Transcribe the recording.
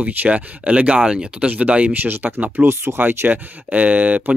Legalnie. To też wydaje mi się, że tak na plus, słuchajcie,